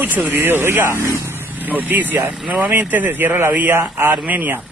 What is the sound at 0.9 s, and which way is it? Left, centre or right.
Speech, right.